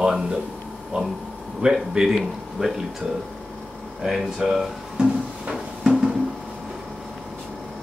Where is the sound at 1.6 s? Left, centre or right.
Centre.